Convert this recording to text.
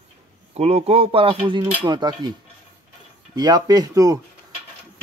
Colocou o parafusinho no canto aqui e apertou.